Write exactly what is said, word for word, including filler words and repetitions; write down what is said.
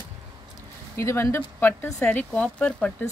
இது வந்து பட்டு saree, copper பட்டு.